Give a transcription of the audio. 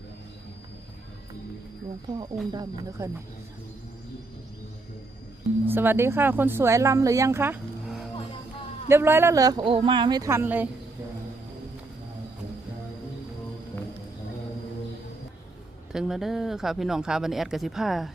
หลวงพ่อองค์ดำนะคะนี่ สวัสดีค่ะ คนสวยลำหรือยังคะ เรียบร้อยแล้วเหรอโอ้มาไม่ทันเลย ถึงแล้วเด้อค่ะ พี่น้องค่ะบันนี้แอดกสิพา